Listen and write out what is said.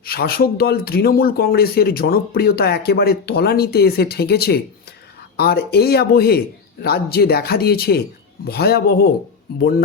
শাসক দল তৃণমূল কংগ্রেসের জনপ্রিয়তা একেবারে তলানিতে এসে ঠেকেছে। আর এই আবহে রাজ্যে দেখা দিয়েছে ভয়াবহ বন্যা।